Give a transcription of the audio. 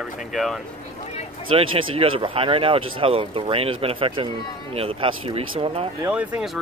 Everything going. Is there any chance that you guys are behind right now, just how the rain has been affecting, the past few weeks and whatnot? The only thing is we're